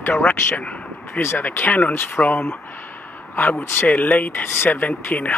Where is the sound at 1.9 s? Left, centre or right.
Left.